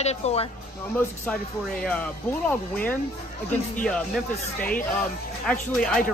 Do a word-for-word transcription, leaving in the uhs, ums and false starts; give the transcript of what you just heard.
For? I'm most excited for a uh, Bulldog win against the uh, Memphis State. Um, actually, I.